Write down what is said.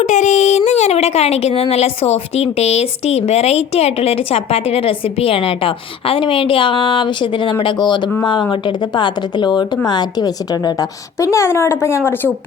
കൂട്ടുകാരെ, ഇന്ന് ഞാനിവിടെ കാണിക്കുന്നത് നല്ല സോഫ്റ്റിയും ടേസ്റ്റിയും വെറൈറ്റി ആയിട്ടുള്ളൊരു ചപ്പാത്തിയുടെ റെസിപ്പിയാണ് കേട്ടോ. അതിനുവേണ്ടി ആവശ്യത്തിന് നമ്മുടെ ഗോതമ്പ് മാവ് അങ്ങോട്ടെടുത്ത് പാത്രത്തിലോട്ട് മാറ്റി വെച്ചിട്ടുണ്ട് കേട്ടോ. പിന്നെ അതിനോടൊപ്പം ഞാൻ കുറച്ച് ഉപ്പ്.